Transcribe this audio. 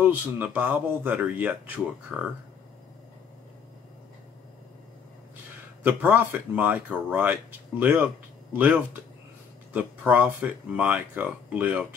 Those in the Bible that are yet to occur. The prophet Micah lived